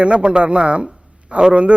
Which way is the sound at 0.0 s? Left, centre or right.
Right.